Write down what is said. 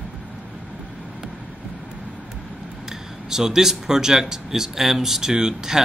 So this project aims to test